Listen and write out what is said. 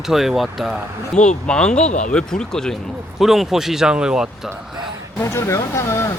터에 왔다. 뭐 망한 거가 왜 불이 꺼져 있노? 구룡포 시장을 왔다. 저 매운탕은.